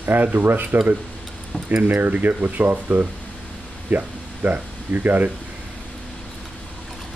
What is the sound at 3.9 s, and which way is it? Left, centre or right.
Speech, right.